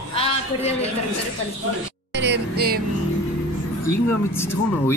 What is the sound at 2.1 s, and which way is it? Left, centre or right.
Music, right.